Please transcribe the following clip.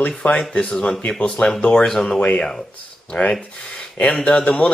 Fight. This is when people slam doors on the way out, right? And the moon